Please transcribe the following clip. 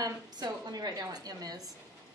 So let me write down what M is.